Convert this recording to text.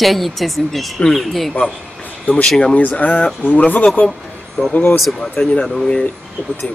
Yiteza imbere. Yego. Wow. Ni umushinga mwiza. Uravuga ko mu bakobwa bose muhatanye nta n'umwe uguteye.